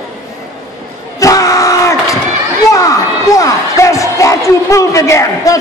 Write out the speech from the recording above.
What? What? That statue moved again! That